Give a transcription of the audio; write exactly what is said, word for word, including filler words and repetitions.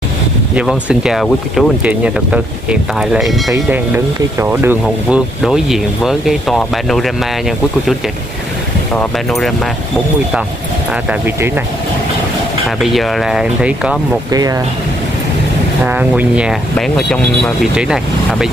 Dạ vâng, xin chào quý cô chú anh chị nhà đầu tư. Hiện tại là em thấy đang đứng cái chỗ đường Hùng Vương đối diện với cái tòa Panorama nha quý cô chú anh chị. Tòa Panorama bốn mươi tầng à, tại vị trí này. À, bây giờ là em thấy có một cái à, à, ngôi nhà bán ở trong vị trí này. À, bây